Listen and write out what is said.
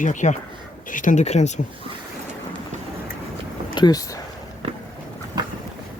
Jak ja. Się tędy kręcą. Tu jest.